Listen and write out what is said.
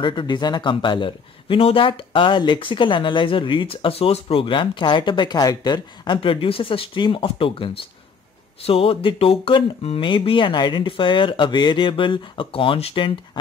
Order to design a compiler. We know that a lexical analyzer reads a source program character by character and produces a stream of tokens. So the token may be an identifier, a variable, a constant,